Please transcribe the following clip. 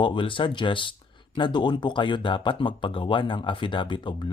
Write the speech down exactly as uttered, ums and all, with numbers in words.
Will suggest na doon po kayo dapat magpagawa ng affidavit of.